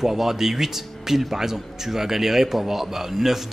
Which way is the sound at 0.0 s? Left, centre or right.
Centre.